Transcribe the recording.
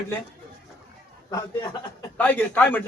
म्हटले? काय म्हटले?